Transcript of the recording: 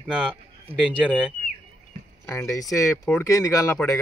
इतना डेंजर है एंड इसे फोड़ के ही निकालना पड़ेगा।